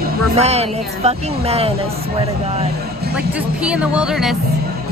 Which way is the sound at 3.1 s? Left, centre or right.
Centre.